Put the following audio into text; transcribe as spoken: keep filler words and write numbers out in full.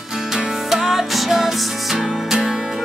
If I just